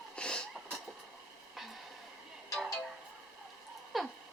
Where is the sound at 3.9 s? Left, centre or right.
Centre.